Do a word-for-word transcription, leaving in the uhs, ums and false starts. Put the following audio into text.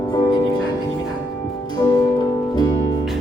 เพลงนี้ไม่นานเพลงนี้ไม่นาน